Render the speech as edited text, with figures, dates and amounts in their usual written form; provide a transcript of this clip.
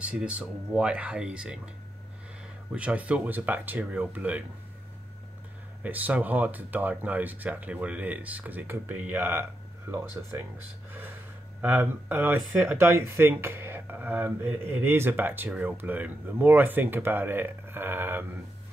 See this sort of white hazing, which I thought was a bacterial bloom. It's so hard to diagnose exactly what it is because it could be lots of things. And I don't think it is a bacterial bloom. The more I think about it,